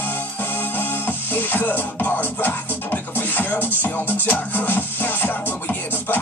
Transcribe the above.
In the club, party rock. Looking for your girl, she on my jock, huh? Now stop when we in the spot.